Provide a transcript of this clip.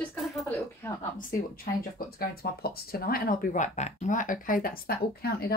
Just going to have a little count up and see what change I've got to go into my pots tonight, and I'll be right back. Right, okay, that's that all counted